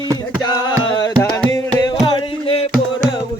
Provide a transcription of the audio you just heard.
चार धानिवडे वाडीले पोर.